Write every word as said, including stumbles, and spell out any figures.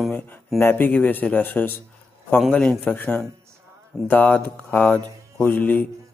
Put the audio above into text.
में नैपी की वजह से rashes, fungal infection, दाद, खाज, खुजली।